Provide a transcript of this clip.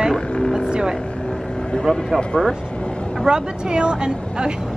Let's do it. You rub the tail first? Rub the tail and...